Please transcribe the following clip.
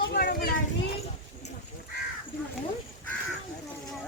போடக்கூடாது.